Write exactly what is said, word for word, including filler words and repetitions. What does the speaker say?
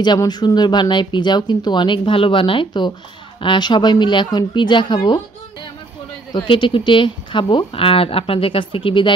যেমন সুন্দর বানায়, পিৎজাও কিন্তু অনেক ভালো বানায়। তো সবাই মিলে এখন পিৎজা খাবো, তো কেটে কুটে খাবো। আর আপনাদের কাছ থেকে বিদায়।